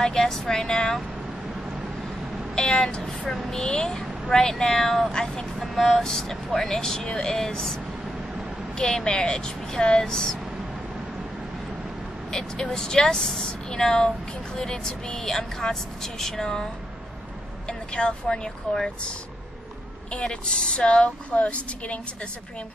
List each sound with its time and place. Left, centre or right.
0.0 s a woman's voice: centre
2.5 s vehicle: centre
3.5 s a woman's voice: centre
5.6 s a woman's voice: centre
12.3 s a woman's voice: centre
17.6 s a woman's voice: centre
20.2 s speech: centre